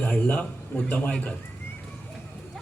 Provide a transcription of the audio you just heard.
हाडला, मुद्दम आयकात.